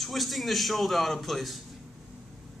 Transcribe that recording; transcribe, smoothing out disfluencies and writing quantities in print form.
Twisting the shoulder out of place.